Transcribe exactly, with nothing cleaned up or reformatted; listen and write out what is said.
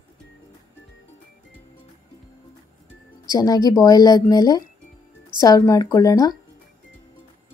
ಚೆನ್ನಾಗಿ ಬಾಯ್ಲ್ ಆದಮೇಲೆ ಸರ್ವ್ ಮಾಡ್ಕೊಳ್ಳೋಣ.